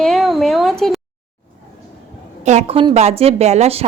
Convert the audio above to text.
ম্যাও ম্যাও আছে। এখন বাজে বেলা।